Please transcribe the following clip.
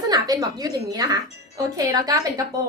ษณะเป็นแบบยืดอย่างนี้นะคะ โอเค แล้วก็เป็นกระโปรง